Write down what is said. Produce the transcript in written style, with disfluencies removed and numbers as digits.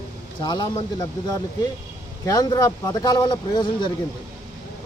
చాలామంది లబ్ధిదారులకి కేంద్ర పథకాల వల్ల ప్రయోజనం జరిగింది.